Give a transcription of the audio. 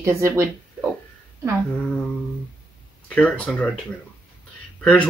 Because it would, oh, no. Carrot, sun-dried tomato. Pairs.